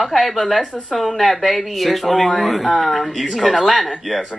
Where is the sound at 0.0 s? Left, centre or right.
Centre.